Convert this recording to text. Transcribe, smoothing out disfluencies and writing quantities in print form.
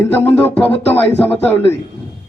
ఇంతకుముందు ప్రభుత్వం 5 సంవత్సరాలు ఉండేది.